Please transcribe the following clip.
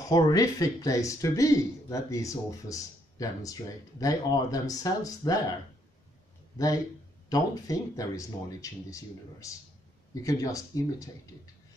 Horrific place to be that these authors demonstrate. They are themselves there. They don't think there is knowledge in this universe. You can just imitate it.